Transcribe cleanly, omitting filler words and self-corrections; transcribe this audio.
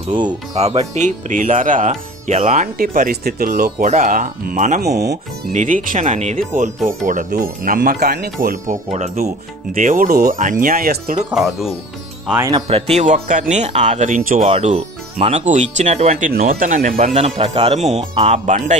కాబట్టి ప్రియులారా, ఎలాంటి పరిస్థితుల్లో కూడా మనము నిరీక్షణ అనేది కోల్పోకూడదు, నమ్మకాన్ని కోల్పోకూడదు. దేవుడు అన్యాయస్తుడు కాదు. ఆయన ప్రతి ఒక్కరిని ఆదరించువాడు. మనకు ఇచ్చినటువంటి నూతన నిబంధన ప్రకారము ఆ బండ